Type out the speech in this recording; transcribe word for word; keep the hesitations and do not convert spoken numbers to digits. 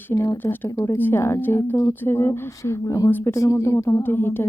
নেওয়ার চেষ্টা করেছি। আর যেহেতু হচ্ছে যে হসপিটালের মধ্যে মোটামুটি হিটার।